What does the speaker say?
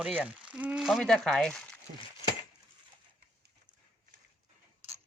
เรียนเขามีแต่ขาย